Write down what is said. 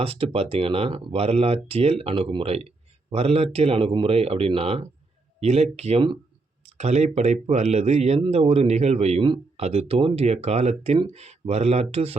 Last பார்த்தீங்கன்னா வரலாற்றியல் அணுகுமுறை. வரலாற்றியல் அணுகுமுறை அப்படின்னா இலக்கியம், கலைப்படைப்பு அல்லது எந்த ஒரு நிகழ்வையும் அது தோன்றிய காலத்தின் வரலாற்று.